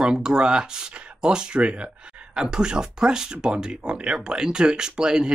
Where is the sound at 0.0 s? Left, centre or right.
Centre.